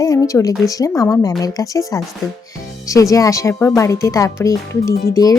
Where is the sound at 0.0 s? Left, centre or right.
Centre.